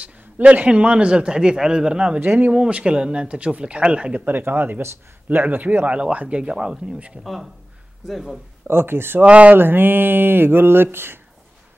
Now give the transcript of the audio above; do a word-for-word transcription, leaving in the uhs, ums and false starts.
للحين ما نزل تحديث على البرنامج. هني مو مشكلة ان انت تشوف لك حل حق الطريقة هذه، بس لعبه كبيرة على واحد جيجا RAM هني مشكلة. آه زي الفل. okay، السؤال هني يقول لك.